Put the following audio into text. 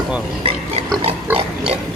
Wow.